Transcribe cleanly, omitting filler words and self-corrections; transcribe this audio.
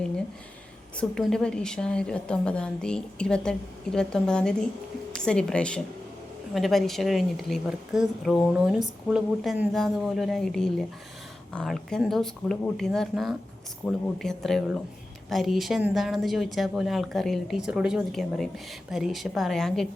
കഴിഞ്ഞ് സുട്ടുവിന്റെ പരീക്ഷ 29-ാം തീയതി, 29-ാം തീയതി സെലിബ്രേഷൻ. അവന്റെ പരീക്ഷ കഴിഞ്ഞിട്ടില്ല. ഇവർക്ക് റോണുവിന് സ്കൂൾ പൂട്ട് എന്താന്ന് പോലും ഒരു ഐഡിയ ഇല്ല. ആൾക്കെന്തോ സ്കൂൾ പൂട്ടിയെന്ന് പറഞ്ഞാൽ സ്കൂൾ പൂട്ടി, അത്രയേ ഉള്ളൂ. പരീക്ഷ എന്താണെന്ന് ചോദിച്ചാൽ പോലും ആൾക്കറിയില്ല. ടീച്ചറോട് ചോദിക്കാൻ പറയും. പരീക്ഷ പറയാൻ.